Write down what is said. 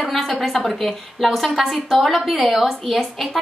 Una sorpresa porque la uso en casi todos los videos y es esta.